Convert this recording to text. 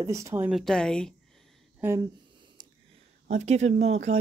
At this time of day, I've given Mark.